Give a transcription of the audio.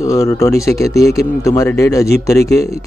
और टोनी से कहती है कि तुम्हारे डैड अजीब तरीके।